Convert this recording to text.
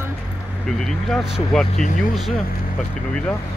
Io ti ringrazio, qualche news, qualche novità?